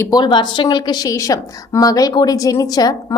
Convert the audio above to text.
ഇപ്പോൾ വർഷങ്ങൾക്ക് ശേഷം മകൾ കൂടി ജനിച്ച്.